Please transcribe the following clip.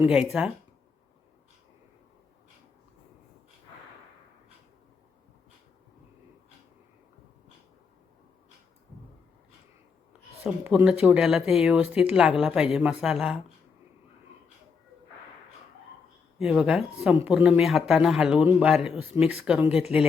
घ्यायचा. संपूर्ण चिवड्याला ते व्यवस्थित लागला पाहिजे मसाला. हे बघा, संपूर्ण मी हातानं हलवून मिक्स करून घेतलेले.